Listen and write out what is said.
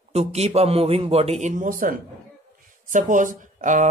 To keep a moving body in motion. Suppose